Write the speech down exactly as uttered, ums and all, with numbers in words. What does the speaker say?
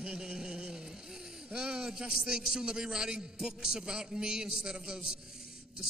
Uh, just think, soon they'll be writing books about me instead of those.